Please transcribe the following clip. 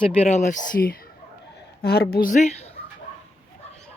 Забирала всі гарбузи.